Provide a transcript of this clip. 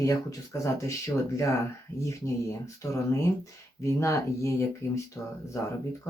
Я хочу сказати, що для їхньої сторони війна є якимсь то заробітком.